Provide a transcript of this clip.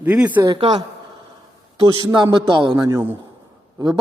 Дивіться, яка толщина металу на ньому. Ви